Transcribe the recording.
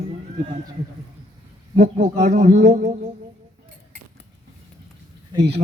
হতে পারছে। মুখ্য কারণ হলো এই।